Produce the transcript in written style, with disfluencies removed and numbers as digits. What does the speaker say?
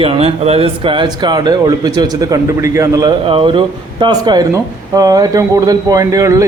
ആണ്. അതായത് scratch card ഒളിപ്പിച്ച് വെച്ചത് കണ്ടുപിടിക്കുക എന്നുള്ള ഒരു ടാസ്ക് ആയിരുന്നു. ഏറ്റവും കൂടുതൽ പോയിന്റുകളിൽ.